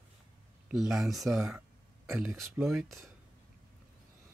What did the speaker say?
Lanza el exploit.